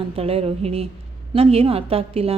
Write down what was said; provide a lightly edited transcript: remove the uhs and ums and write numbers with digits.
ಅಂತಾಳೆ ರೋಹಿಣಿ. ನನಗೇನು ಅರ್ಥ ಆಗ್ತಿಲ್ಲ.